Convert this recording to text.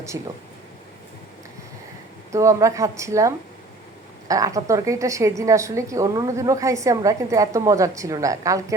ছিল। তো আমরা খাচ্ছিলাম। আর আটার তরকারিটা সেদিন আসলে কি অন্য অন্য দিনও খাইছি আমরা, কিন্তু এত মজার ছিল না। কালকে।